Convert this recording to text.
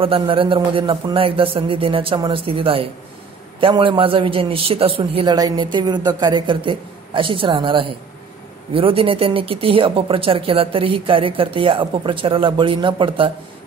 पंतप्रधान नरेंद्र मोदींना पुन्हा एकदा संधी देण्याच्या मनस्थितीत आहे. त्यामुळे माझा विजय निश्चित असून ही लढाई नेते विरुद्ध कार्यकर्ते अशीच राहणार आहे. विरोधी नेत्यांनी कितीही अपप्रचार केला तरीही कार्यकर्ते या अपप्रचाराला बळी न पडता.